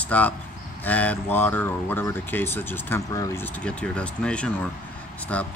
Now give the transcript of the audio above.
Stop, add water, or whatever the case is, just temporarily just to get to your destination, or stop.